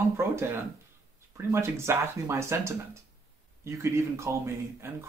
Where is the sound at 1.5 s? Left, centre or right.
Right.